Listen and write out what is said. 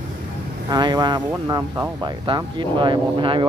2 3 4 5 6 7 8 9 10 11 12 13.